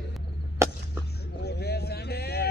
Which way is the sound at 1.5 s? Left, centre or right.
Left.